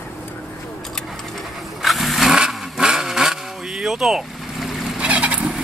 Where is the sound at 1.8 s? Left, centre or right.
Centre.